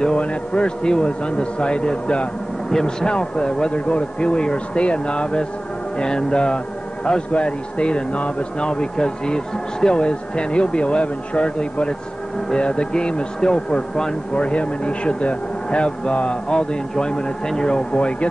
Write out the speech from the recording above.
Do. And at first he was undecided himself whether to go to Peewee or stay a novice. And I was glad he stayed a novice now because he still is 10. He'll be 11 shortly, but it's the game is still for fun for him, and he should have all the enjoyment a 10-year-old boy gets.